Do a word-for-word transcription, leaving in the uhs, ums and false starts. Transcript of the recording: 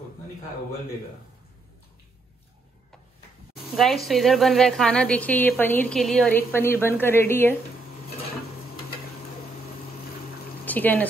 उतना नहीं खाया, उबल देगा। गाइस तो इधर बन रहा है खाना, देखिए ये पनीर के लिए, और एक पनीर बनकर रेडी है। चिकन।